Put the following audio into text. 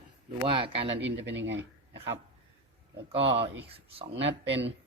ดูว่าการ run-in จะเป็นยังไงนะครับ แล้วก็อีก 12 นัดเป็น